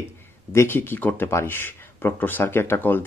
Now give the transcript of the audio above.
দেখি কি করতে পারিস। প্রক্টর স্যারকে একটা কল।